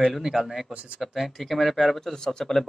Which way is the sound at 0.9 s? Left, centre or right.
Centre.